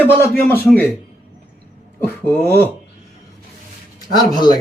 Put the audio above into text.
পালা তুই আমার সঙ্গে। ওহো, আর ভাল লাগে।